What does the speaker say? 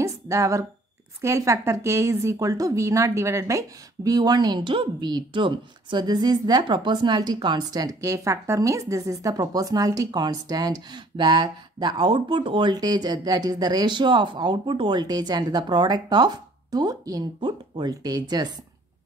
Our scale factor K is equal to V0 divided by V1 into V2. So this is the proportionality constant. K factor means this is the proportionality constant where the output voltage, that is the ratio of output voltage and the product of two input voltages.